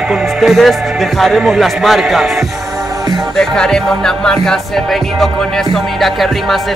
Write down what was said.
Con ustedes dejaremos las marcas. Dejaremos las marcas, he venido con esto, mira que rimas.